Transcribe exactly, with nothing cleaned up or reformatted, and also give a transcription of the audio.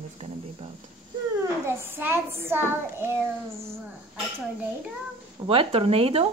It's gonna be about. Hmm, the sad song is a tornado? What? Tornado?